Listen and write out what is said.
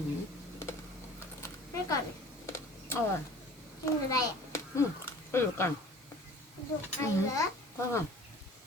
ให้ก่อน อร่อย กินอะไรอ่ะ ไปอยู่กัน ดูไอเหรอ ก็ค่ะ